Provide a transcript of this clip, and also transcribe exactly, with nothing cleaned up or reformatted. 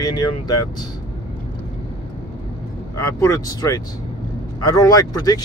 Opinion that I put it straight. I don't like predictions.